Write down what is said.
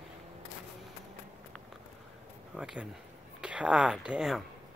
Fucking god damn.